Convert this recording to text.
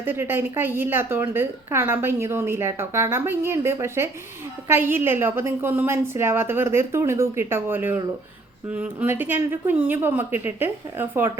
ഇട്ടിട്ട് അതിന് കൈയില്ലാത്തതുകൊണ്ട് കാണാൻ ഭംഗി തോന്നിയില്ല കേട്ടോ. കാണാൻ ഭംഗിയുണ്ട്, പക്ഷേ കൈയില്ലല്ലോ. അപ്പോൾ നിങ്ങൾക്കൊന്നും മനസ്സിലാവാത്ത വെറുതെ ഒരു തുണി തൂക്കിയിട്ട പോലെയുള്ളൂ. എന്നിട്ട് ഞാനൊരു കുഞ്ഞു ബൊമ്മക്കിട്ടിട്ട് ഫോട്ടോ.